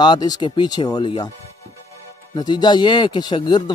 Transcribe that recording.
इसके पीछे हो लिया। नतीजा ये कि शागिर्द।